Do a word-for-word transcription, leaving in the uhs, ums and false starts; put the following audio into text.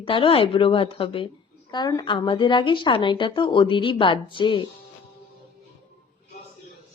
তারও আইবুড়ো ভাত হবে, কারণ আমাদের আগে সানাইটা তো ওদেরই বাজছে।